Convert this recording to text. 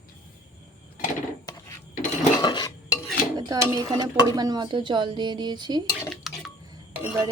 তো আমি এখানে পরিমাণ মতো জল দিয়ে দিয়েছি। এবারে।